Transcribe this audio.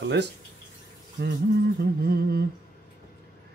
Liz.